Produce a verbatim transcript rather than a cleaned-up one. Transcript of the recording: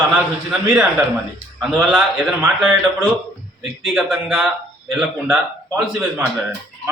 అనాల్సి వచ్చిందని మీరే అంటారు మళ్ళీ. అందువల్ల ఏదైనా మాట్లాడేటప్పుడు వ్యక్తిగతంగా వెళ్లకుండా పాలసీ వైజ్ మాట్లాడండి.